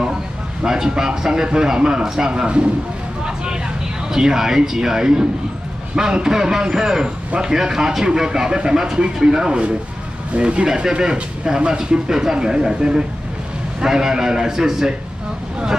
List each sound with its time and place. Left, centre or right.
0.7 s speech: centre
4.1 s speech: centre
10.3 s speech: right